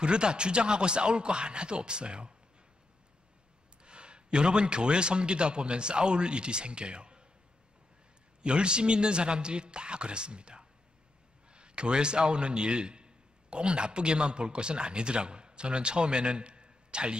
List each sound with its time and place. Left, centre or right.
0.0 s speech: right
3.8 s a man's voice: right
8.4 s a man's voice: right